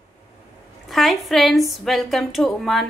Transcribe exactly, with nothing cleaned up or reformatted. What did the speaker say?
Hi friends, welcome to Uma.